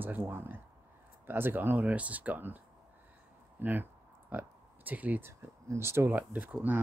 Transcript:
Overwhelming. But as I've gotten older, it's just gotten, you know, like particularly, and it's still like difficult now.